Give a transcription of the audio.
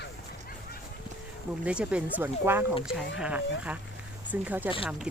มุมนี้จะเป็นส่วนกว้างของชายหาดนะคะ ซึ่งเขาจะทำกิ